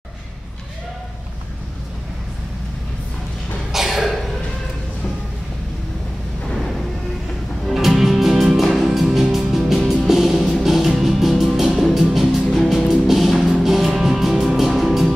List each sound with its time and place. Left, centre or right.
3.7 s cough: centre
7.6 s music: centre